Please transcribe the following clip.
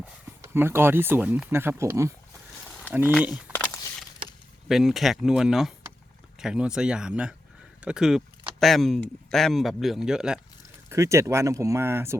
มะละกอที่สวนนะครับผม อันนี้ เป็นแขกนวลเนาะ แขกนวลสยามนะ ก็คือแต้มแต้มแบบเหลืองเยอะแล้ว คือ 7 วันผมมาสวน